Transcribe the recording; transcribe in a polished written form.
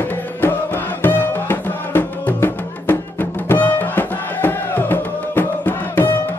(no speech)